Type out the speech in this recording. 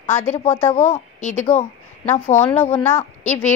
అదిరిపోతావో ఇదిగో నా ఫోన్లో ఉన్న ఈ.